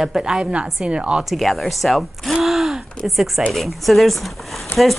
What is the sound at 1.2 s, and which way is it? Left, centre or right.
A woman's voice, centre.